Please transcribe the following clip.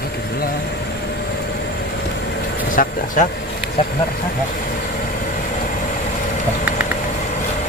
Asak, asak, asak benar asak.